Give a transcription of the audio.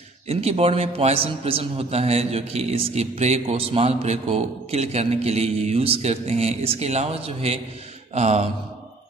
इनकी बॉडी में poison present होता है जो कि इसकी प्रे को, स्मॉल प्रे को किल करने के लिए ये यूज़ करते हैं। इसके अलावा जो है।